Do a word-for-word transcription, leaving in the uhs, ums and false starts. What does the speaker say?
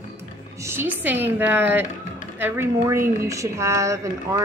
She's saying that every morning you should have an arm.